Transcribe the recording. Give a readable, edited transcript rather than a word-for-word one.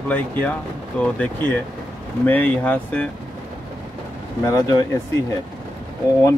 Apply किया तो देखिए मैं यहाँ से मेरा जो एसी है वो ऑन।